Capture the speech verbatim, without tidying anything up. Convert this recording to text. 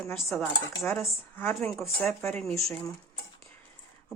Наш салатик. Зараз гарненько все перемішуємо.